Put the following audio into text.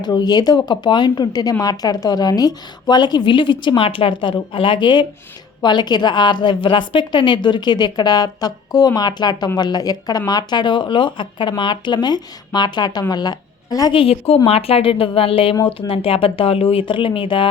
ఏదో ఒక పాయింట్ ఉంటేనే మాట్లాడతారు అని వాళ్ళకి విలువిచ్చి మాట్లాడతారు. అలాగే వాళ్ళకి రెస్పెక్ట్ అనేది దొరికేది ఎక్కడ? తక్కువ మాట్లాడటం వల్ల. ఎక్కడ మాట్లాడాలో అక్కడ మాత్రమే మాట్లాడటం వల్ల. అలాగే ఎక్కువ మాట్లాడడం వల్ల ఏమవుతుందంటే అబద్ధాలు, ఇతరుల మీద.